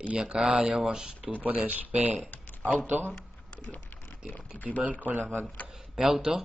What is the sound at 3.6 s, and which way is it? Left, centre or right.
Speech, left.